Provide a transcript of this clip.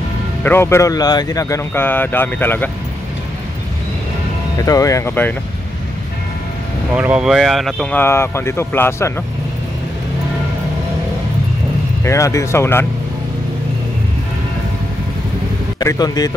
Pero overall, hindi na ganun kadami talaga. Ito, oh, yan kabayo, no? Mga napabayaan na itong dito, plaza, no? Kaya natin sa unan. Riton dito.